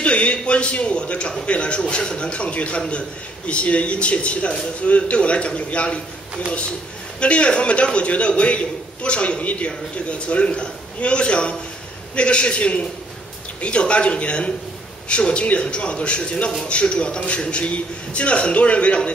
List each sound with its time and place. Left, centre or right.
0.0 s a man's voice: left
7.2 s a man's voice: left